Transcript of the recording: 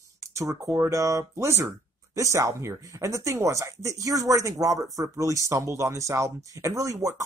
to record Lizard, this album here. And the thing was, here's where I think Robert Fripp really stumbled on this album, and really what